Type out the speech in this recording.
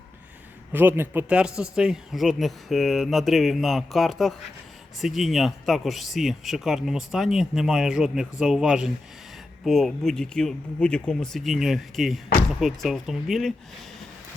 Жодних потертостей, жодних надривів на картах. Сидіння також всі в шикарному стані, немає жодних зауважень по будь-якому сидінню, який знаходиться в автомобілі.